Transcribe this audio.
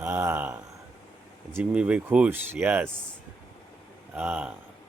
હા, જીમ્મીભાઈ ખુશ, યસ. હા.